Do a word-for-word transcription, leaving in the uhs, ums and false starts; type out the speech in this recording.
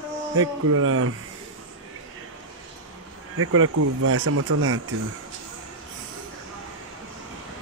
Eccola là. Ecco la curva, siamo tornati.